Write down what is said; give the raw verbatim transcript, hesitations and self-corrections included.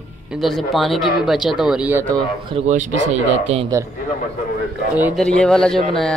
इधर से पानी की भी बचत हो रही है, तो खरगोश भी सही रहते हैं इधर। तो इधर ये वाला जो बनाया।